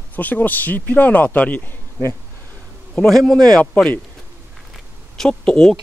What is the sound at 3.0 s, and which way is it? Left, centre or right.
Speech, centre.